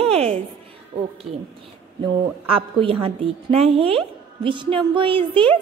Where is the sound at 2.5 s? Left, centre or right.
Right.